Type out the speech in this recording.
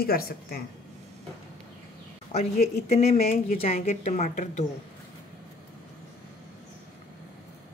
कर सकते हैं। और ये इतने में ये जाएंगे टमाटर 2।